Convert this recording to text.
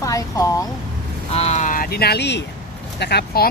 ไฟของ ดินารี่ นะครับพร้อม